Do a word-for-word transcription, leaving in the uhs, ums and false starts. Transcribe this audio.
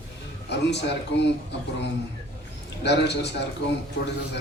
அருண் சாருக்கும் அப்புறம் டைரக்டர் சாருக்கும் ப்ரொடியூசர்.